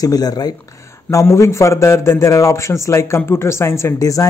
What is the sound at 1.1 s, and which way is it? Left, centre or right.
A man's voice, left.